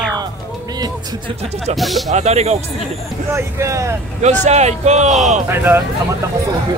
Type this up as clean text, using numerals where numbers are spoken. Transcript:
ちょ、あ、誰が起きすぎてる。よっしゃ、行こう。たまたま遭遇。